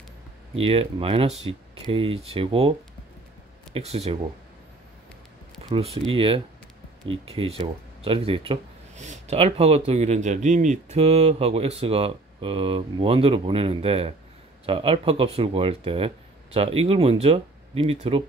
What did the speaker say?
2의 마이너스 2k 제곱 x 제곱 플러스 2의 2k 제곱. 자, 이렇게 되겠죠. 자, 알파 같은 경우는 이제 limit하고 x가 무한대로 보내는데, 자, 알파 값을 구할 때, 자, 이걸 먼저 limit로.